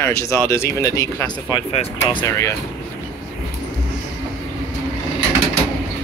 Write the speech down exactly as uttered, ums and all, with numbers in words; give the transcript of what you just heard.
Carriages are. There's even a declassified first class area.